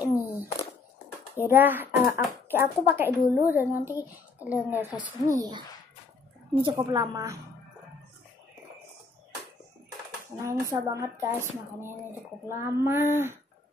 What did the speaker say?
Ini. Yaudah, aku pakai dulu dan nanti kalian lihat hasilnya ya. Ini cukup lama. Karena ini susah banget guys, makanya ini cukup lama.